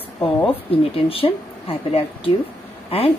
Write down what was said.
Of inattention, hyperactive and